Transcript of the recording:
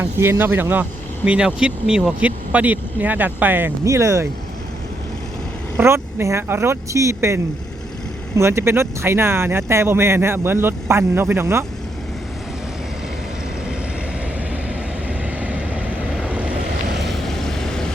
ที่เห็นเนาะพี่น้องเนาะมีแนวคิดมีหัวคิดประดิษฐ์นะฮะดัดแปลงนี่เลย รถนะฮะรถที่เป็น เหมือนจะเป็นรถไถนานะฮะแต่บ่แม่นนะฮะเหมือนรถปั่นเนาะพี่น้องเนาะ